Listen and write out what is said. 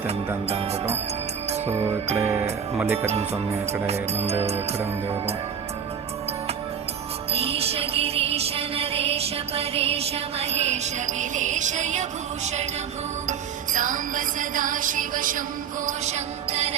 ಅಂತ ಅಂತ ಅಂದ್ಬಿಟ್ಟು. ಸೊ ಈ ಕಡೆ ಮಲ್ಲಿಕಾರ್ಜುನ ಸ್ವಾಮಿ, ಈ ಕಡೆ ಇನ್ನೊಂದು ದೇವರು, ಈ ಕಡೆ ಒಂದು ದೇವರು. ईश गिरीश नरेश परेश महेश विलेशय भूषण भू साम्ब सदा शिव शम्भो शङ्कर.